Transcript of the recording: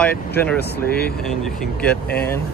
Generously, and you can get in.